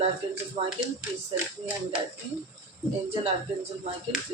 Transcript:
Archangel Michael, please help me and guide me. Angel Archangel Michael.